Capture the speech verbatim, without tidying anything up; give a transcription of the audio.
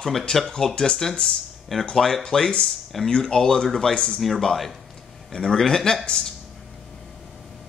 From a typical distance in a quiet place and mute all other devices nearby. And then we're gonna hit next.